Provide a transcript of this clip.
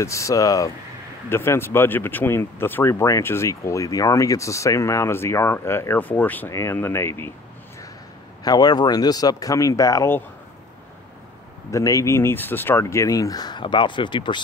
Its defense budget between the three branches equally. The Army gets the same amount as the Air Force and the Navy. However, in this upcoming battle, the Navy needs to start getting about 50%